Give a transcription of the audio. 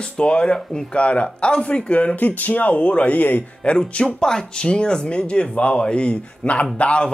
História, um cara africano que tinha ouro aí, era o tio Patinhas medieval aí, nadava.